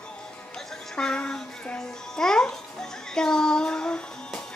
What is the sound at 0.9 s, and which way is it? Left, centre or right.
Babbling, centre.